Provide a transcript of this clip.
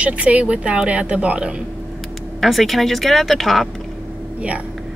Should say without it at the bottom. I was like, can I just get it at the top? Yeah.